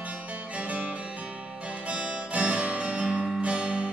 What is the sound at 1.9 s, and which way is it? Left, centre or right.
Music, right.